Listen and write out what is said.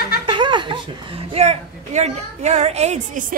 Your age is